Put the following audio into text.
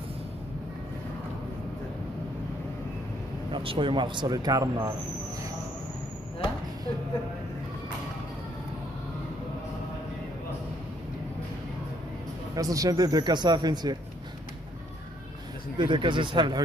Aqc xuya ma xṣa di karm nhar. Aṣlan can dédicace صافي نسير. Dédicace ṣḥab.